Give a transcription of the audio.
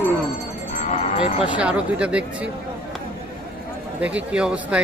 এই পাশে আরো দুইটা দেখছি, দেখি কি অবস্থা।